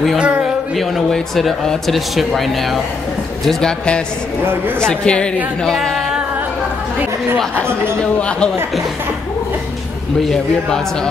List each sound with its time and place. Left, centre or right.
0.2 s speech: centre
0.7 s speech: centre
4.7 s a woman's voice: centre
7.6 s speech: right
8.0 s a woman's voice: centre